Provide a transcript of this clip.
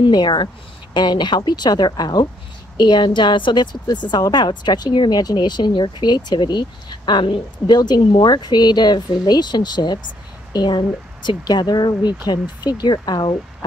There and help each other out. And so that's what this is all about, stretching your imagination and your creativity, building more creative relationships, and together we can figure out